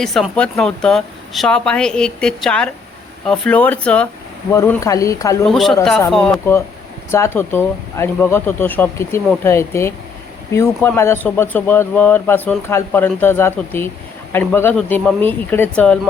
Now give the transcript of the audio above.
संपत नव्हतं. शॉप आहे 1 ते 4 फ्लोअरचं. वरून खाली, खालून वर बघू शकता. असं आम्ही लोक जात होतो आणि बघत होतो शॉप किती मोठं आहे ते. पिऊ पण माझ्यासोबत सोबत वरपासून खालपर्यंत जात होती आणि बघत होती, मम्मी इकडे चल.